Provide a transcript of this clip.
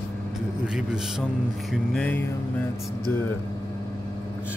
De Ribes sanguineum met de